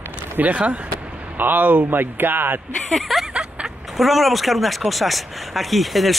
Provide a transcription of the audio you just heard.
Mireja. Oh my God. Pues vamos a buscar unas cosas aquí en el